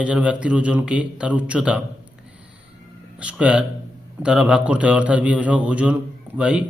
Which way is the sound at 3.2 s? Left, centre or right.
Centre.